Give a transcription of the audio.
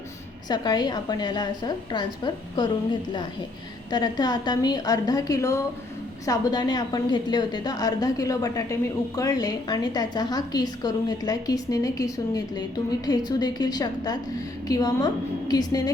सकाळी आपण याला असं ट्रान्सफर करून घेतलं आहे. तर आता मी अर्धा किलो साबुदाणे आपण घेतले होते, तर अर्धा किलो बटाटे मी उकळले आणि त्याचा हा किस करून घेतला आहे. किसणीने किसून घेतले. तुम्ही ठेचू देखील शकतात किंवा मग किसणीने.